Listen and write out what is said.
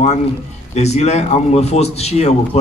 Ani de zile am fost și eu.